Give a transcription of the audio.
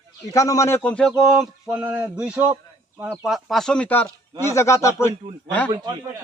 এখানে মানে কমসে কম মানে 200 500 মিটার এই জায়গাটা, হ্যাঁ।